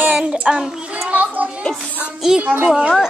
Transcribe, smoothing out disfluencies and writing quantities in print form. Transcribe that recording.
And it's equal.